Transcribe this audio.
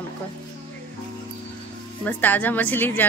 हमको। बस ताज़ा मछली।